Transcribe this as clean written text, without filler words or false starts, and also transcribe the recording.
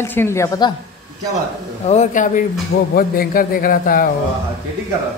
छीन लिया पता? क्या बात है? और क्या, अभी वो बहुत भयंकर देख रहा था वो। हाँ, चीटिंग कर रहा।